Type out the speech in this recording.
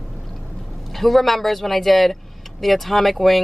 Who remembers when I did the Atomic Wing?